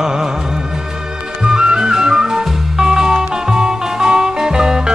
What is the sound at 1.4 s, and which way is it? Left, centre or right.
Music, centre.